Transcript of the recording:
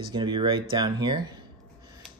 Is going to be right down here.